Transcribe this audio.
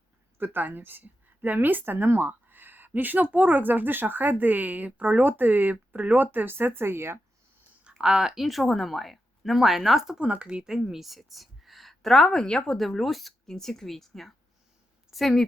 Питання всі. Для міста нема. В нічну пору, як завжди, шахеди, прольоти, прильоти, все це є. А іншого немає. Немає наступу на квітень місяць. Травень я подивлюсь в кінці квітня. Це мій.